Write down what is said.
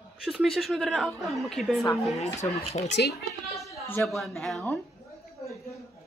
شو سميتها؟ شنو درنا آخر؟ هما كيبانوا. صافي، هانتوما خوتي جابوها معاهم.